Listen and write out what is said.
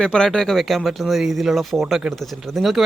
പേപ്പറായിട്ടൊക്കെ വെക്കാൻ പറ്റുന്ന രീതിയിലുള്ള ഫോട്ടോ ഒക്കെ എടുത്ത് വെച്ചിട്ടുണ്ട്. നിങ്ങൾക്ക്.